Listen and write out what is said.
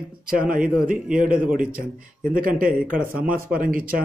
ఇచ్చాను, ఐదోది, ఏడోది కూడా ఇచ్చాను. ఎందుకంటే ఇక్కడ సమాసపరంగా ఇచ్చాను.